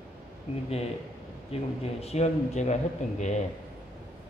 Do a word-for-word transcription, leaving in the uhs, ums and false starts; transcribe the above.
이게 이제 지금 이제 시연 제가 했던 게.